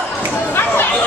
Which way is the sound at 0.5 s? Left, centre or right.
Left.